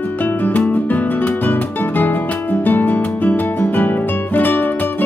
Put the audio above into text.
(no speech)